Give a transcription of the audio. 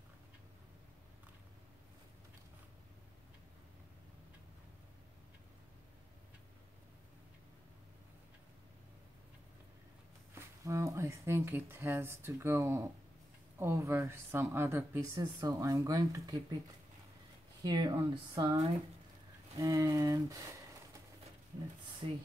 Well, I think it has to go over some other pieces, so I'm going to keep it here on the side, and let's see.